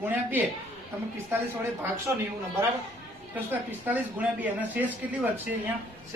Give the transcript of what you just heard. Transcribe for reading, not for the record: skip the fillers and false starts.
ગુણ્યા 2. તમે 45 વડે ભાગશો 90 ને, બરાબર? તો શું 45 ગુણ્યા 2 અને શેષ કેટલી વધશે અહીંયા?